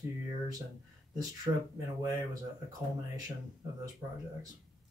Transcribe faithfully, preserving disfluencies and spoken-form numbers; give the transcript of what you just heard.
Few years, and this trip, in a way, was a, a culmination of those projects.